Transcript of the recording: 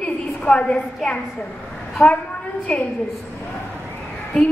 Disease called as cancer. Hormonal changes.